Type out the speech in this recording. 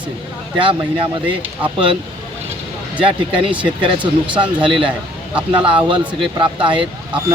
त्या महिन्यामध्ये आपण ज्या ठिकाणी शेतकऱ्याचं नुकसान झालेलं आहे, आपणाला अहवाल सगळे प्राप्त आहेत. आपणाला.